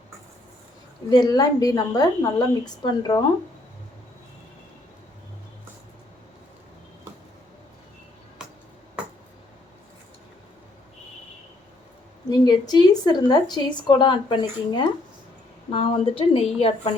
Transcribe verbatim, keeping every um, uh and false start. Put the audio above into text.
இதெல்லாம் இப்படி நம்ம நல்லா மிக்ஸ் பண்ணுறோம். நீங்கள் சீஸ் இருந்தால் சீஸ் கூட ஆட் பண்ணிக்கிங்க. நான் வந்துட்டு நெய் ஆட் பண்ணி.